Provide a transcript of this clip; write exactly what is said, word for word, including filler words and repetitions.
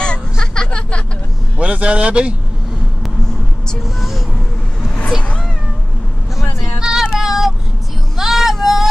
What is that, Abby? Tomorrow. Tomorrow. Come on, Ab. Tomorrow. Tomorrow.